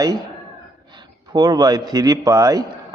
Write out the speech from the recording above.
4/3 pi.